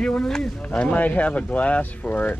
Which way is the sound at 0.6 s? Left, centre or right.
Left.